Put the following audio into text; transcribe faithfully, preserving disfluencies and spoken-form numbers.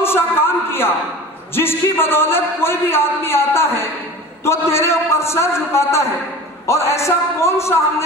सा काम किया जिसकी बदौलत कोई भी आदमी आता है तो तेरे ऊपर सर झुकाता है, और ऐसा कौन सा हमने।